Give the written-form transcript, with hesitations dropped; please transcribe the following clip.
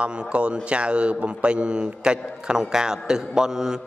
កូនចៅបំពេញកិច្ចក្នុងការឧទ្ទិសបុណ្យ។